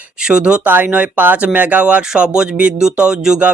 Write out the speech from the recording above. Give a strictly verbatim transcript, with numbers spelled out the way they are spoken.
শুধু তাই নয়, পাঁচ মেগাওয়াট সবুজ বিদ্যুৎও যোগাবে।